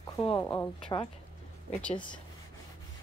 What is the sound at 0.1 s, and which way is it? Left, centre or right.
Speech, centre.